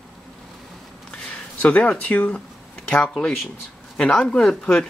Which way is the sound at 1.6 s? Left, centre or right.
Centre.